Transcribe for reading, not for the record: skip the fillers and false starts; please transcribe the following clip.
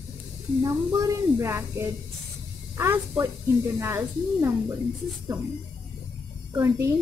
Number in brackets as per International Numbering System. Contain.